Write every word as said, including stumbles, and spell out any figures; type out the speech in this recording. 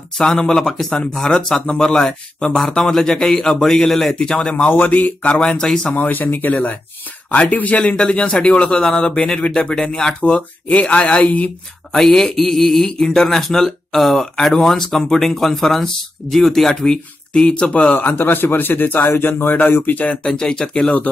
सहा नंबरला पाकिस्तान, भारत सात नंबरला आहे. पण भारतामधल्या ज्या काही बळी गेलेले आहेत तिच्यामध्ये माओवादी कारवायांचाही समावेश यांनी केलेला आहे. आर्टिफिशियल इंटेलिजन्ससाठी ओळखलं जाणारं बेनेट विद्यापीठ यांनी आठवं A I I E I A E E International Advance Computing Conference जी होती आठवी, तीच आंतरराष्ट्रीय परिषदेचं आयोजन नोएडा युपीच्या त्यांच्या ह्याच्यात केलं होतं.